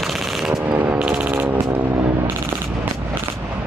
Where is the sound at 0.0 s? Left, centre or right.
Centre.